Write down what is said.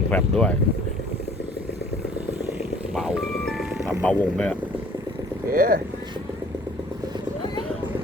แฟบด้วย เบา ทำเบาวงเลยอะ โอเค